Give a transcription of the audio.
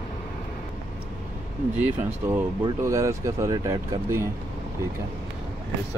जी friends, तो bolt वगैरह इसके सारे टाइट कर दिए हैं, ठीक है। इस।